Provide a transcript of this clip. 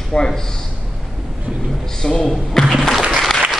Twice. Sold.